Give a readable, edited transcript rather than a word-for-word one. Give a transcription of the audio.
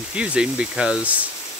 Confusing because